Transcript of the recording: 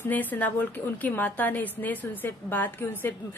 स्नेह से ना बोल के उनकी माता ने स्नेह से उनसे बात की, उनसे।